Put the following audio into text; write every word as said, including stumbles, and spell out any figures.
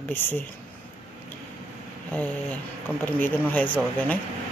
Se é, comprimido não resolve, né?